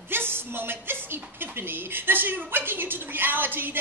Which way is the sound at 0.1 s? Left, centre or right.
Right.